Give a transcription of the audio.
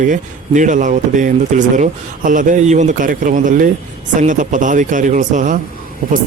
ನೀಡಲಾಗುತ್ತದೆ ಎಂದು ತಿಳಿಸಿದರು. ಅಲ್ಲದೆ ಈ ಒಂದು ಕಾರ್ಯಕ್ರಮದಲ್ಲಿ ಸಂಘದ ಪದಾಧಿಕಾರಿಗಳು ಸಹ ಉಪಸ್ಥಿತರಿದ್ದರು.